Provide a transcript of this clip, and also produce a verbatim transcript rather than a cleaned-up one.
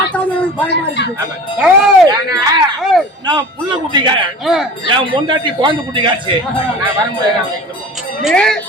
பார்த்தாலே எனக்கு பயமா இருக்குது. ஏய், ஏன்னா, நான் புள்ள குட்டிக்காரன், என் பொண்டாட்டி குழந்தை குட்டிக்காச்சு, நான் வர முடியாது. நீ.